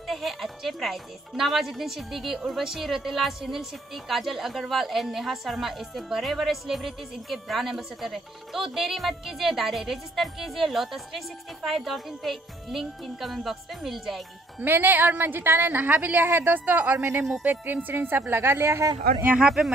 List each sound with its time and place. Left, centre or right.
0.0 s speech: centre
14.6 s a woman's voice: right
17.0 s speech: right
17.4 s a woman's voice: right